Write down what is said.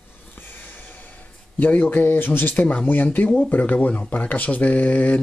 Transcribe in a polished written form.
Ya digo que es un sistema muy antiguo, pero que bueno, para casos de